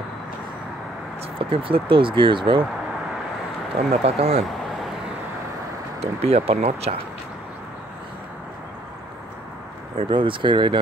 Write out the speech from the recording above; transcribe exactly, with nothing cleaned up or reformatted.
Let's fucking flip those gears, bro. Come the fuck on. Don't be a panocha. Hey, bro, this crate right down.